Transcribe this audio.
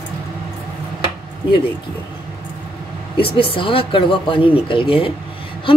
ये देखिए, इसमें सारा कड़वा पानी निकल गया है। हम